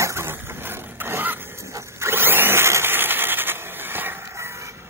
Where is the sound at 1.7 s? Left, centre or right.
Right.